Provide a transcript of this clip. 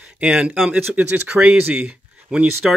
And it's crazy when you start.